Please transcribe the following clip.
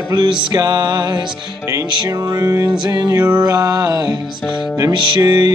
Blue skies, ancient ruins in your eyes. Let me share.